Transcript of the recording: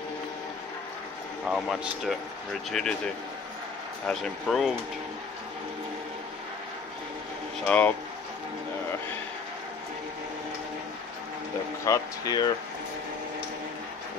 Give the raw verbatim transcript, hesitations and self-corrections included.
How much the rigidity has improved. So uh, the cut here.